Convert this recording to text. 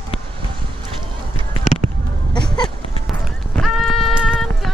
I'm